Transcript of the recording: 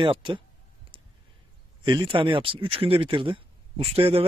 Yaptı. 50 tane yapsın. 3 günde bitirdi. Ustaya da